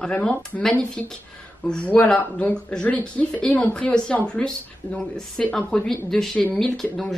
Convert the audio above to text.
Vraiment magnifique. Voilà, donc je les kiffe. Et ils m'ont pris aussi en plus, donc c'est un produit de chez Milk, donc